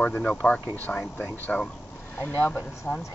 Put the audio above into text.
The no parking sign thing, so. I know, but the sun's